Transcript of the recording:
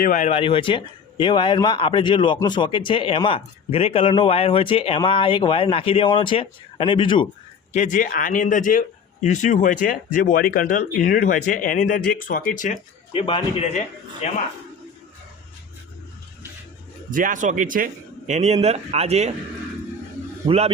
વાયરવાળી હોય છે. એ વાયરમાં આપણે જે લોકનું સોકેટ છે એમાં ગ્રે કલરનો વાયર હોય છે, એમાં આ એક વાયર નાખી દેવાનો છે. અને બીજું કે જે આની અંદર જે ઇસ્યુ હોય છે, જે body control unit હોય છે, એની અંદર જે એક સોકેટ છે એ બહાર નીકળે છે. એમાં જે આ સોકેટ છે એની અંદર આ જે ગુલાબી.